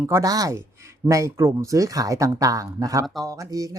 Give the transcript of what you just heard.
ก็ได้ในกลุ่มซื้อขายต่างๆนะครับมาต่อกันอีก